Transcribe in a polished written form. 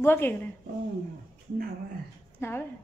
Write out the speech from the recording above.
बुआ के करे? ना। ना।